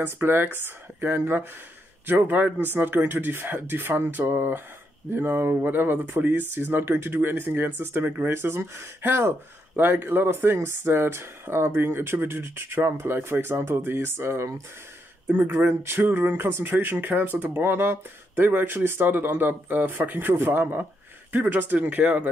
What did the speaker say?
Blacks. Again, you know, Joe Biden's not going to defund or, you know, whatever, the police. He's not going to do anything against systemic racism. Hell, like a lot of things that are being attributed to Trump, like, for example, these immigrant children concentration camps at the border, they were actually started under fucking Obama. People just didn't care.